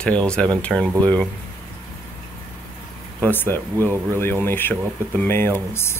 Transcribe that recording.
Tails haven't turned blue. Plus that will really only show up with the males.